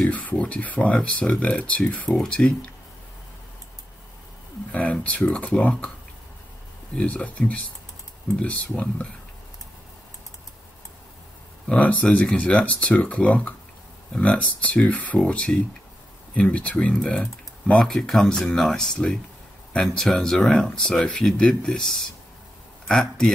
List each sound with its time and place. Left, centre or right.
0.0 s speech: centre
4.7 s speech: centre
7.0 s speech: centre
11.8 s speech: centre